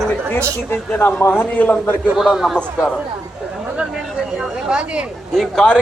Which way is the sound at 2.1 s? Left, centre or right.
Centre.